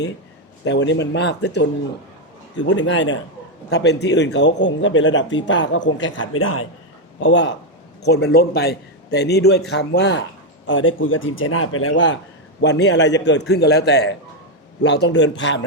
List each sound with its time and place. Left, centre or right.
0.6 s a man's voice: left
2.7 s a man's voice: left
7.2 s a man's voice: left